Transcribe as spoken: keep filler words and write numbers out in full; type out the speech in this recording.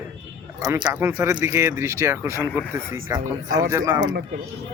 আমি কাকন স্যারের দিকে দৃষ্টি আকর্ষণ করতেছি, কাকন স্যার যেন।